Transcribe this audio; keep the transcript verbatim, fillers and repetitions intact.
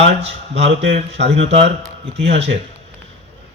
আজ ভারতের স্বাধীনতার ইতিহাসের।